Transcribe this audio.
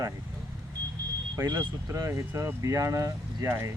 आहेत. पहिलं सूत्र ह्याचं बियाणं जे आहे.